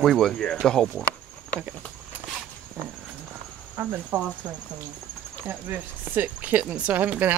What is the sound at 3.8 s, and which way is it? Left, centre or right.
Speech, right.